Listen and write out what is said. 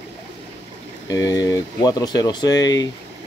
406.